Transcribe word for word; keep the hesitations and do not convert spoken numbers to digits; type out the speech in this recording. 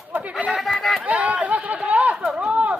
Terus, terus, terus, terus.